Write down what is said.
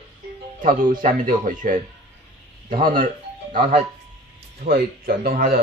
跳出下面这个回圈，然后呢，然后它会转动它的。